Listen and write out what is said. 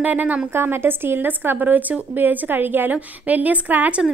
തന്നെ നമുക്ക് ആ മറ്റേ സ്റ്റീലിന്റെ സ്ക്രബ്ബർ വെച്ച് ഉപയോഗിച്ച് കഴുകിയാലും വലിയ സ്ക്രാച്ച് ഒന്നും.